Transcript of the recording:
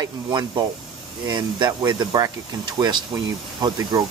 Tighten one bolt, and that way the bracket can twist when you put the grill.